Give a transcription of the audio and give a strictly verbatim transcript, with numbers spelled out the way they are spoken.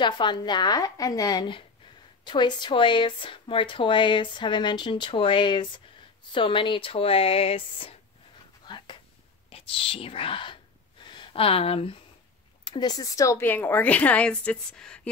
Stuff on that. And then toys, toys, more toys. Have I mentioned toys? So many toys. Look, it's She-Ra. Um, this is still being organized. It's, you